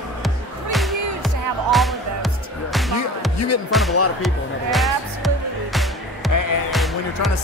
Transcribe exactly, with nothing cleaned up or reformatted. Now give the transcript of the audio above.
Pretty huge to have all of those. You, you get in front of a lot of people, in other words. Absolutely. And, and when you're trying to